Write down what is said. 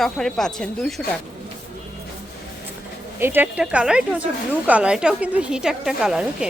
অফারে পাচ্ছেন 200 টাকা। এটা একটা কালার, এটা হচ্ছে ব্লু কালার, এটাও কিন্তু হিট একটা কালার, ওকে।